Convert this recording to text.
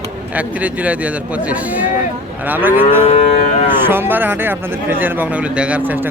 31 জুলাই 2025। আর আমরা কিন্তু সোমবার হাটে আপনাদের ফ্রিজিয়ান বকনাগুলি দেখার চেষ্টা।